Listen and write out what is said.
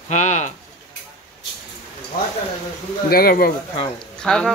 हाँ। दादा बाबू खाओ। खाओ।